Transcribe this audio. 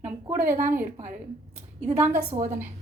நம் கூடவே தானே இருப்பார். இதுதாங்க சோதனை.